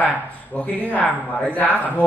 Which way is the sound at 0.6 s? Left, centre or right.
Left.